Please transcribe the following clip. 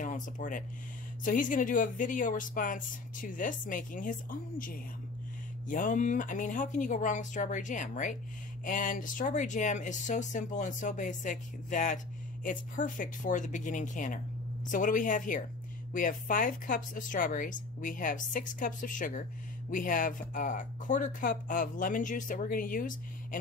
And support it. So he's going to do a video response to this, making his own jam. Yum. I mean, how can you go wrong with strawberry jam, right? And strawberry jam is so simple and so basic that it's perfect for the beginning canner. So what do we have here? We have 5 cups of strawberries. We have 6 cups of sugar. We have a quarter cup of lemon juice that we're going to use, and